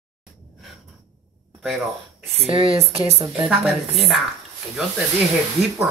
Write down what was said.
Pero si Serious case of bed esa bugs. Medicina que yo te dije, Dipro.